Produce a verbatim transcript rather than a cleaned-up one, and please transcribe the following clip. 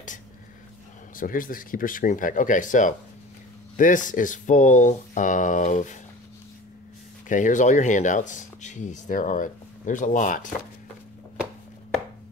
So here's the Keeper Screen Pack. Okay, so this is full of, okay, here's all your handouts. Jeez, there are, a, there's a lot.